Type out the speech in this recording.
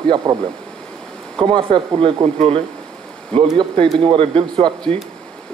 Il y a problème. Comment faire pour les contrôler? Loolu yëpp tey dañu war a dellusiwaat ci.